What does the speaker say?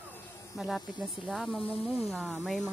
Malapit na sila mamumunga. May mga